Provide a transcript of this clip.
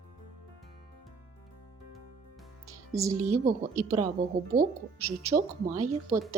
З лівого і правого боку жучок має по